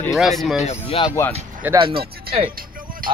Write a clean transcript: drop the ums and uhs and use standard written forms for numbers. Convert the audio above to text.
Rasmus. Yeah, go on. You don't know. Hey.